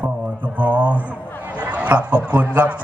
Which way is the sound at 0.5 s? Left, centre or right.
Right.